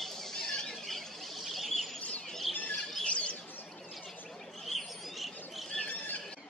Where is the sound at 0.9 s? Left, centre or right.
Centre.